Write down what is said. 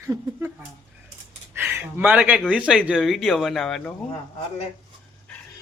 મારે કંઈક વિષય જોઈએ વિડીયો બનાવવાનો હું. હા, એટલે.